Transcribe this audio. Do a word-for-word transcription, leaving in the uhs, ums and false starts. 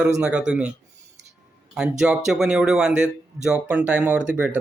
करूच नका तुम्ही. आणि जॉबचे पण एवढे वांदे आहेत, जॉब पण टायमावरती भेटत.